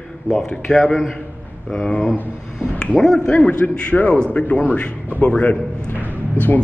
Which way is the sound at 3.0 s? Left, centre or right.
Centre.